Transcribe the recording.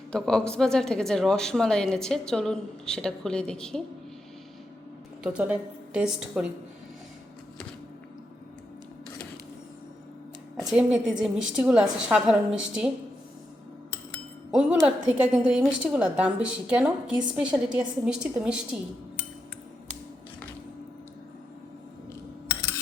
তো কক্সবাজার থেকে যে রসমালাই এনেছে, চলুন সেটা খুলে দেখি। তো চলে টেস্ট করি। আচ্ছা, এমনিতে যে মিষ্টিগুলো আছে সাধারণ মিষ্টি, ওইগুলোর থেকে কিন্তু এই মিষ্টিগুলোর দাম বেশি কেন? কি স্পেশালিটি আছে? মিষ্টি তো মিষ্টি।